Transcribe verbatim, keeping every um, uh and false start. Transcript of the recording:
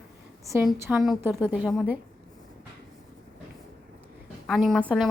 Saint छान उतरतो त्याच्यामध्ये. आणि मसाल्या.